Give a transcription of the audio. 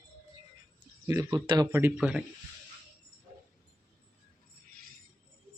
இது புத்தக படிப்பறை.